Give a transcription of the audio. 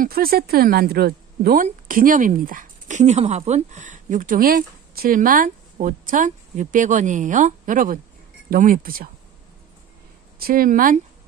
풀세트 만들어 놓은 기념입니다. 기념화분 6종에 75,600원이에요. 여러분 너무 예쁘죠?